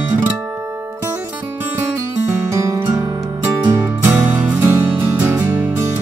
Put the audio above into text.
(no speech)